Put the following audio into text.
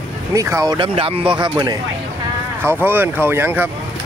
มีข้าวดำๆ บ่ครับมื้อนี้ เขาเอิ้นข้าวหยังครับ